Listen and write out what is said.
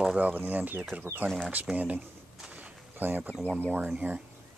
Ball valve in the end here because we're planning on expanding. Planning on putting one more in here.